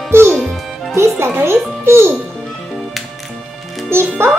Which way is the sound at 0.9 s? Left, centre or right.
Right.